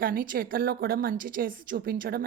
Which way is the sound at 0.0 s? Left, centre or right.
Right.